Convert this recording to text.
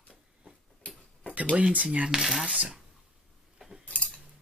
Te voy a enseñar mi brazo.